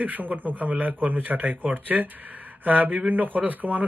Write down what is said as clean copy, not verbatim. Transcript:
সংকট মোকাবিলায় কর্মী ছাঁটাই করছে। বিভিন্ন খরচ কমানো।